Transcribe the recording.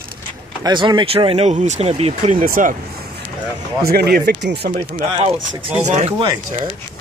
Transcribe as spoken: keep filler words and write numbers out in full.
I just want to make sure I know who's going to be putting this up. Yeah, who's going to be evicting somebody from their house. Excuse me. Well, walk away, sir.